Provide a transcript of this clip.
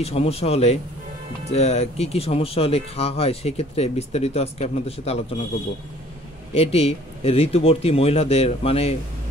সমস্যা হলে কি কি সমস্যা হলে খাওয়া হয় সেক্ষেত্রে বিস্তারিত আজকে আপনাদের সাথে আলোচনা করব। এটি ঋতুবর্তী মহিলাদের মানে